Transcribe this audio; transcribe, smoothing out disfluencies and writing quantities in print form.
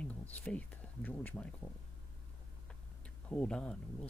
Bangles, Faith, George Michael. Hold On, Will.